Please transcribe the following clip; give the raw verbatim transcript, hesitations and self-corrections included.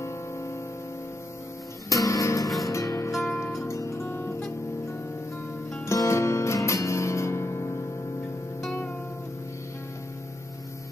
(no speech)